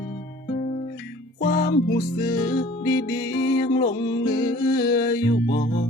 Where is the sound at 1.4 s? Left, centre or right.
Left.